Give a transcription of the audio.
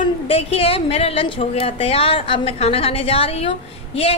देखिए मेरा लंच हो गया तैयार, अब मैं खाना खाने जा रही हूँ। ये।